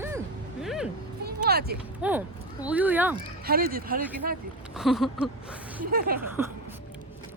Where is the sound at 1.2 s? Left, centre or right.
Right.